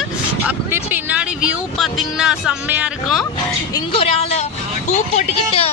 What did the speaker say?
அப்படியே பின்னாடி வியூ பார்த்தீங்கன்னா செம்மையா இருக்கும். இங்க ஒரு ஆளு பூ போட்டுக்கிட்டு.